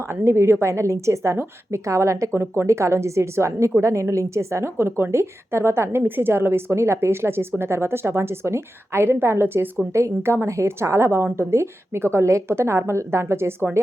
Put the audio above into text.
అన్ని వీడియో పైన లింక్ చేస్తాను, మీకు కావాలంటే కొనుక్కోండి. కాలోంజీ సీడ్స్ అన్నీ కూడా నేను లింక్ చేస్తాను, కొనుక్కోండి. తర్వాత అన్ని మిక్సీ జార్లో వేసుకొని ఇలా పేస్ట్లా చేసుకున్న తర్వాత స్టవ్ ఆన్ చేసుకొని ఐరన్ ప్యాన్లో చేసుకుంటే ఇంకా మన హెయిర్ చాలా బాగుంటుంది. మీకు ఒక లేకపోతే నార్మల్ దాంట్లో చేసుకోండి.